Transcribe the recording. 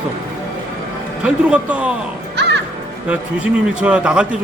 잘 들어갔다. 야, 조심히 밀쳐야 나갈 때.